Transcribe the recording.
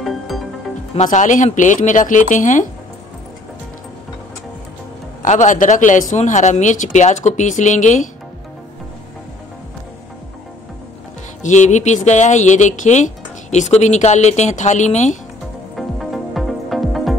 मसाले हम प्लेट में रख लेते हैं। अब अदरक, लहसुन, हरा मिर्च, प्याज को पीस लेंगे। ये भी पीस गया है, ये देखिए, इसको भी निकाल लेते हैं थाली में।